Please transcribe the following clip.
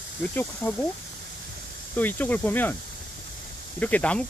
이쪽하고 또 이쪽을 보면 이렇게 나무.